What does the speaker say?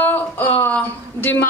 Ndima.